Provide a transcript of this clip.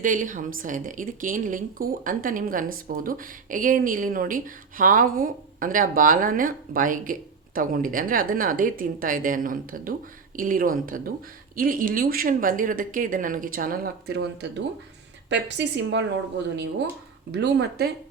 ಇಲ್ಲಿ ಹಂಸ ಇದೆ. ಇದಕ್ಕೆ ಏನು ಲಿಂಕು ಅಂತ ನಿಮ್ಗೆ ಅನ್ನಿಸ್ಬೋದು. ಎಗೇನ್ ಇಲ್ಲಿ ನೋಡಿ, ಹಾವು ಅಂದರೆ ಆ ಬಾಲನ ಬಾಯಿಗೆ ತಗೊಂಡಿದೆ, ಅಂದರೆ ಅದನ್ನು ಅದೇ ತಿಂತಾ ಇದೆ ಅನ್ನುವಂಥದ್ದು ಇಲ್ಲಿರುವಂಥದ್ದು. ಇಲ್ಲಿ ಇಲ್ಯೂಷನ್ ಬಂದಿರೋದಕ್ಕೆ ಇದು ನನಗೆ ಚಾನಲ್ ಆಗ್ತಿರುವಂಥದ್ದು. ಪೆಪ್ಸಿ ಸಿಂಬಲ್ ನೋಡ್ಬೋದು ನೀವು, ಬ್ಲೂ ಮತ್ತು.